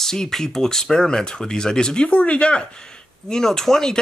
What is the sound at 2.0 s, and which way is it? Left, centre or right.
Speech, left.